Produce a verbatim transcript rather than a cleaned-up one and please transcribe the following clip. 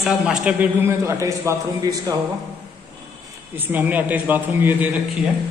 साथ master bedroom है तो अटैच बाथरूम भी इसका होगा। इसमें हमने अटैच बाथरूम ये दे रखी है।